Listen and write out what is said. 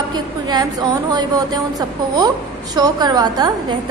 आपके programmes on हुए होते हैं उन सबको वो शो करवाता रहता।